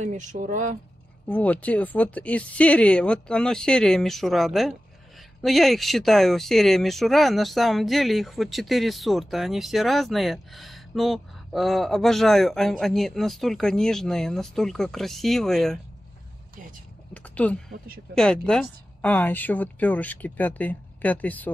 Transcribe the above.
Мишура. Вот из серии, вот оно серия мишура, да? Но я их считаю серия мишура. На самом деле их вот 4 сорта. Они все разные. Но обожаю. Они настолько нежные, настолько красивые. 5. Кто? Вот еще 5, да? Есть. А, еще вот перышки, пятый сорт.